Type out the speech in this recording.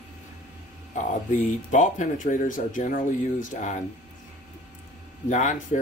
The ball penetrators are generally used on non-ferrous.